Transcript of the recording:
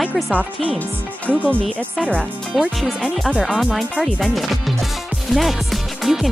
Microsoft Teams, Google Meet, etc., or choose any other online party venue. Next, you can